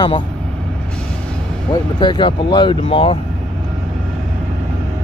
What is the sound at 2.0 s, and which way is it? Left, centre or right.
Speech, centre.